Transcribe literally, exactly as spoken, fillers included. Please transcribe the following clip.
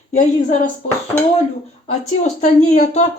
Я їх зараз посолю, а ці остальні я так.